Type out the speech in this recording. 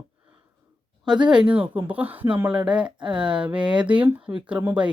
അത് കഴിഞ്ഞ് നോക്കുമ്പോൾ നമ്മളുടെ വേദയും വിക്രമും.